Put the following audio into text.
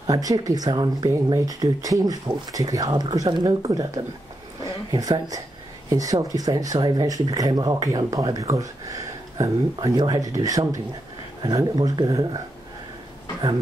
I particularly found being made to do team sports particularly hard because I was no good at them. In fact, in self-defence, I eventually became a hockey umpire because I knew I had to do something, and I wasn't going to.